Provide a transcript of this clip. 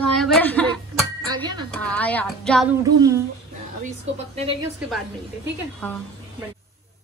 आ गया ना? हाँ यार, जादू ढूम। अभी इसको पकने देंगे, उसके बाद मिलते हैं, ठीक है? हाँ।